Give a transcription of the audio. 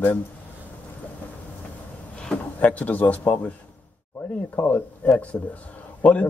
Then Exodus was published. Why do you call it Exodus? Well,